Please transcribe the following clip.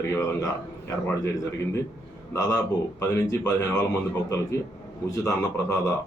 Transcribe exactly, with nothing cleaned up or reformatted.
జరిగే విధంగా ఏర్పాటు చేయడం జరిగింది. దాదాపు పది నుంచి పదిహేను వేల మంది భక్తులకి ఉచిత అన్నప్రసాద.